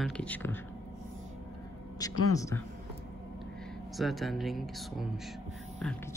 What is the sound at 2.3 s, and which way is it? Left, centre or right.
Speech, centre.